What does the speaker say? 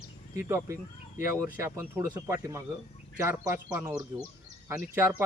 ती टॉपिंग यावर्षी आपण थोडंसं पाठीमागं 4-5 पानावर घेऊ आणि 4-5.